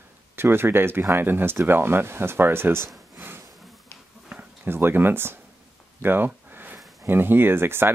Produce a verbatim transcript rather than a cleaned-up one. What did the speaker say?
Two or three days behind in his development as far as his, his ligaments go. And he is excited.